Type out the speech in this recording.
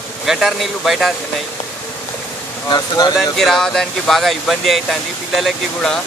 Gutter నీళ్లు బయట వస్తున్నాయి. పోవడానికి రావడానికి బాగా ఇబ్బంది అవుతుంది పిల్లలకి కూడా.